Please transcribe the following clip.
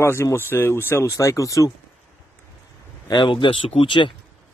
Nalazimo se u selu Stajkovcu. Evo gde su kuće.